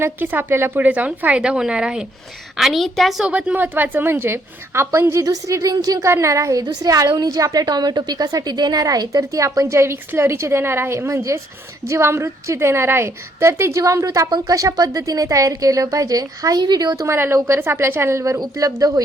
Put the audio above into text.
नक्कीच आपल्याला पुढे जाऊन फायदा होणार आहे. आणि त्यासोबत महत्त्वाचं म्हणजे आपण जी दुसरी ड्रिंचिंग करणार आहे, दुसरी आळवणी जी आपल्या टोमॅटो पिकासाठी देणार आहे, तर ती आपण जैविक स्लरीची देणार आहे, म्हणजेच जीवामृतची देणार आहे. तर ते जीवामृत आपण कशा पद्धतीने तयार केलं पाहिजे, हाही व्हिडिओ तुम्हाला लवकरच आपल्या चॅनलवर उपलब्ध होईल.